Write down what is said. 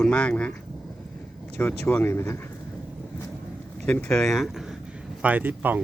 มากนะฮะ โชติช่วงเลยนะฮะ เช่นเคยฮะ ไฟที่ปล่อง